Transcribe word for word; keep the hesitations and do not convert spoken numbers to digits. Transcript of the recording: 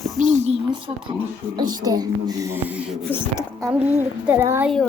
Bildiğiniz fotoğraf. Bunu sırrın İşte. sahibinden duymanız icap ederdi. Fıstıkla birlikte daha iyi.